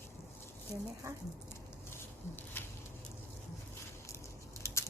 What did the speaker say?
เจอไหมคะ